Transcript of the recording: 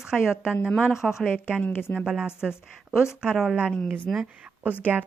Hayotdan nimani xohlayotganingizni bilasiz. O'z qarorlaringizni o'zgartiring.